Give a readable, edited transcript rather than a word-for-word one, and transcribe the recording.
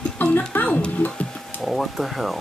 Oh no! Well, what the hell?